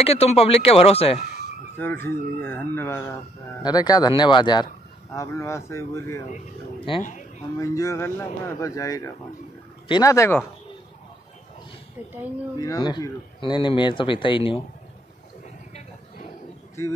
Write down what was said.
कि तुम पब्लिक के भरोसे। चलो ठीक है भैया, धन्यवाद आपका। अरे क्या धन्यवाद यार, आपने बात सही बोली। हैं? हम एंजॉय कर लें अपना, बस जा ही रहा। पीना देखो। पीना तो पी लो। नहीं नहीं, मैं तो पीता ही नहीं हूँ।